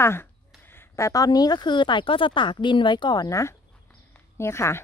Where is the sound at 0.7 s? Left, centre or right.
Left.